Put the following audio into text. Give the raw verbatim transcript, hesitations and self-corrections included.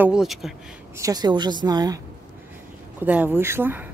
Улочка. Сейчас я уже знаю, куда я вышла.